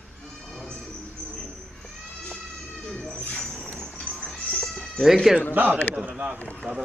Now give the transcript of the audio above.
ایک۔